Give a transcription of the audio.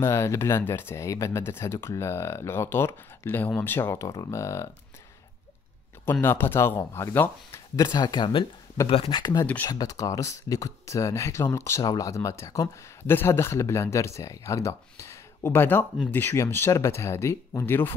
ال blender تاعي بعد ما درت هذوك العطور اللي هما ماشي عطور، قلنا pâte arôme هكذا، درتها كامل. باباك نحكم هذوك حبات قارص اللي كنت نحيت لهم القشرة والعظمة تاعكم، درتها داخل ال blender تاعي هكذا. وبعدا ندي شوية من الشربات هذه ونديرو.